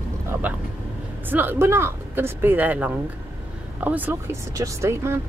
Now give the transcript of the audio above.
Oh, well, it's not. We're not going to be there long. I was lucky to Just Eat, man.